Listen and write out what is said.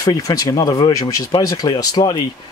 3D printing another version, which is basically a slightly